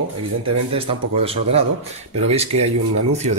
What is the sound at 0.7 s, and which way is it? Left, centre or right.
Speech, centre.